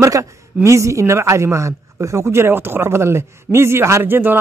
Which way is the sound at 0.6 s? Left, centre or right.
Right.